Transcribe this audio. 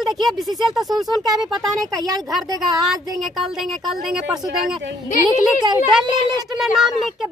देखिए बीसीसीएल तो सुन सुन के अभी पता नहीं कहिया घर देगा, आज देंगे, कल देंगे, कल देंगे, परसों देंगे, लिख लिख के डेली लिस्ट में नाम लिख के।